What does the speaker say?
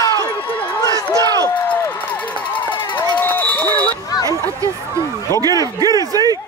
Let's go! And I just Go get it, Zeke.